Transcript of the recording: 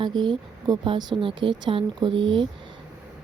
আগে গোপাল সোনাকে চান করিয়ে।